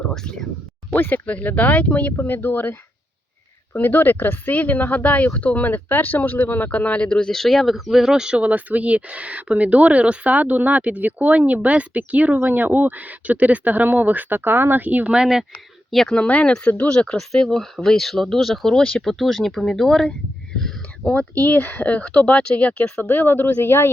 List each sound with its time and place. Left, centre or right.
0.1 s speech: centre
0.9 s speech: left
2.1 s speech: left
7.3 s speech: centre
7.9 s speech: centre
8.4 s speech: right
15.0 s speech: centre
16.0 s speech: left
17.2 s speech: centre
19.2 s speech: centre
20.6 s a sound: centre
21.1 s speech: left